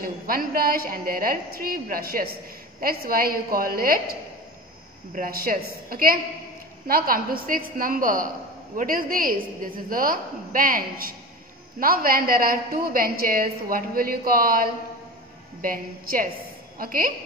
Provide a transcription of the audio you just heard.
One brush and there are three brushes. That's why you call it brushes. Okay. Now come to sixth number. What is this? This is a bench. Now when there are two benches, what will you call? Benches. Okay.